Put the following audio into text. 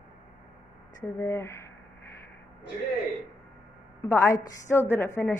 To there. Today. But I still didn't finish.